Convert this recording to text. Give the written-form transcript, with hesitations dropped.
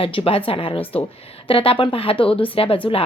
अजिबात जाणार नसतो. तर आता आपण पाहतो दुसऱ्या बाजूला.